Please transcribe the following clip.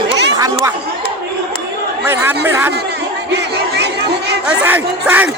ไม่ทันวะ ไม่ทัน ไม่ทัน ไอ้แซง แซง